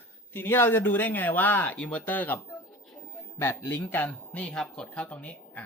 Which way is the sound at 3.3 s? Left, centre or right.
Left.